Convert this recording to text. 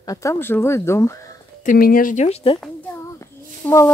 А там жилой дом. Ты меня ждешь, да? Да. Мало.